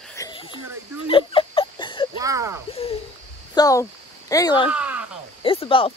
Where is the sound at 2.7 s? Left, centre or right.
Left.